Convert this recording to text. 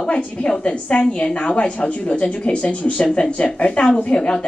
外籍配偶等3年拿外侨居留证就可以申请身份证，而大陆配偶要等。